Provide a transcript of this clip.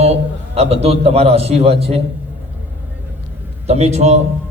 આ બધો જ તમારો આશીર્વાદ છે. તમે છો.